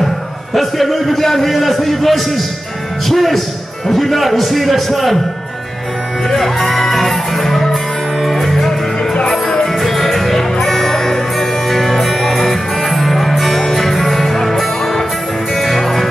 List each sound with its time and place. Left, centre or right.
0.6 s a man's voice: centre
6.3 s music: centre
9.2 s music: left
9.8 s music: centre